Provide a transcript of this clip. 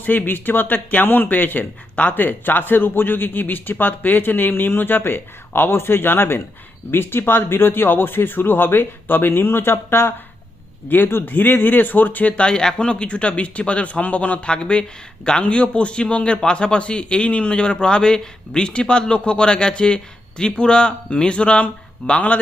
সেই বৃষ্টিপাতটা কেমন পেয়েছেন, তাতে চাষের উপযোগী কি বৃষ্টিপাত পেয়েছেন এই নিম্নচাপে, অবশ্যই জানাবেন। বৃষ্টিপাত বিরতি অবশ্যই শুরু হবে, তবে নিম্নচাপটা যেহেতু ধীরে ধীরে সরছে তাই এখনও কিছুটা বৃষ্টিপাতের সম্ভাবনা থাকবে। গাঙ্গেয় পশ্চিমবঙ্গের পাশাপাশি এই নিম্নচাপের প্রভাবে বৃষ্টিপাত লক্ষ্য করা গেছে ত্রিপুরা, মিজোরাম, বাংলাদেশ।